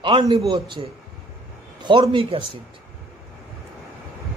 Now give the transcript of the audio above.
আর নেব হচ্ছে formic acid.